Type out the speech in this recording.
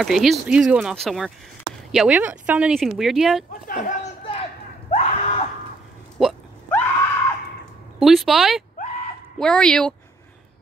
Okay, he's going off somewhere. Yeah, we haven't found anything weird yet. What the hell is that? Ah! What? Ah! Blue Spy? Where are you?